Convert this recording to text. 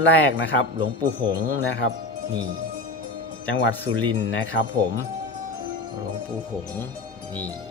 แรกนะครับ หลวงปู่หงนะครับนี่ จังหวัดสุรินทร์นะครับผม หลวงปู่หงนี่